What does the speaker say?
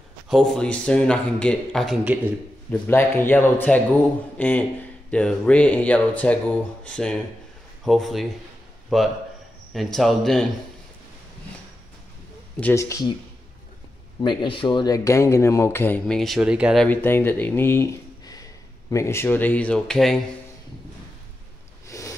Hopefully soon I can get the black and yellow Tegu and the red and yellow Tegu soon, hopefully. But until then, just keep making sure that gang and them okay, making sure they got everything that they need, making sure that he's okay.